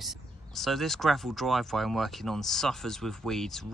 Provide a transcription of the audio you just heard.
So this gravel driveway I'm working on suffers with weeds.